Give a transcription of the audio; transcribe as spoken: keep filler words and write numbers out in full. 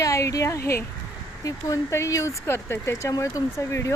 I D आहे ती कोणतरी यूज करतं आहे, त्याच्यामुळे तुमचा व्हिडिओ.